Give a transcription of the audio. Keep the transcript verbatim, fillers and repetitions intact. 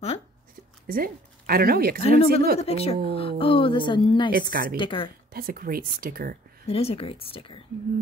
Huh? Is it? I don't know yet because I haven't seen the I don't know, but look at the book. picture. Oh, this is a nice It's gotta be. sticker. That's a great sticker. It is a great sticker.